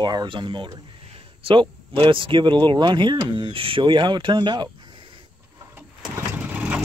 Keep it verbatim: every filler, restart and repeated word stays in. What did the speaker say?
Hours on the motor. So let's give it a little run here and show you how it turned out.